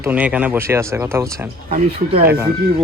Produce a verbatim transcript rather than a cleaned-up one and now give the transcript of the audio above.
উনি এখানে বসে আছে, কথা বলছেন। আমি শুতে আছি কি।